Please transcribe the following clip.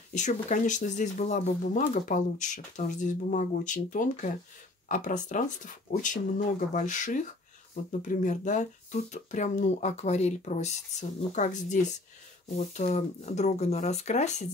Еще бы, конечно, здесь была бы бумага получше, потому что здесь бумага очень тонкая, а пространств очень много больших. Вот, например, да, тут прям, ну, акварель просится. Ну, как здесь вот Дрогона раскрасить.